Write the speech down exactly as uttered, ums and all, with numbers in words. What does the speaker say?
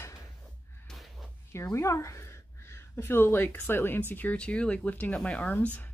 Here we are. I feel like slightly insecure too, like lifting up my arms.